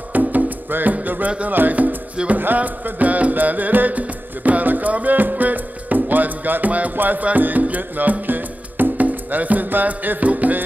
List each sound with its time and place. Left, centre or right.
0.1 s music: right
1.4 s speech: right
2.3 s music: right